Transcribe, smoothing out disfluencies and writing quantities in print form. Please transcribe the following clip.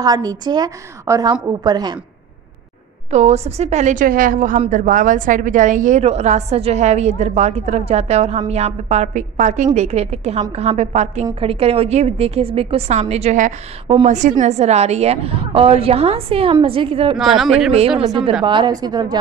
पहाड़ नीचे है और हम ऊपर हैं। तो सबसे पहले जो है वो हम दरबार वाली साइड पे जा रहे हैं। ये रास्ता जो है ये दरबार की तरफ जाता है और हम यहाँ पे पार्किंग देख रहे थे कि हम कहाँ पे पार्किंग खड़ी करें। और ये देखिए बिल्कुल सामने जो है वो मस्जिद नज़र आ रही है और यहाँ से हम मस्जिद की तरफ जाते हुए, मतलब जो दरबार है उसकी तरफ।